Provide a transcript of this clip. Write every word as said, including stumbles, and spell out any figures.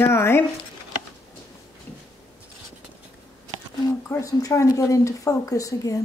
Time. And of course, I'm trying to get into focus again.